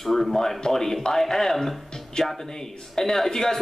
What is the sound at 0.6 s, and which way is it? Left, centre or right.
Speech, centre.